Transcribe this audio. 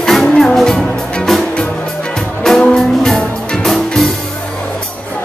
I know, no, I know.